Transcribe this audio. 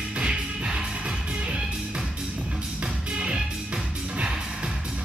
(no speech)